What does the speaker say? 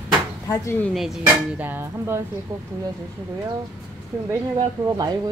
다준이네 집입니다. 한 번씩 꼭 들러주시고요. 지금 메뉴가 그거 말고.